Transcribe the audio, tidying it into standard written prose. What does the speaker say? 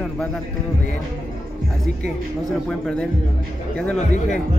Va a dar todo de él, así que no se lo pueden perder. Ya se los dije.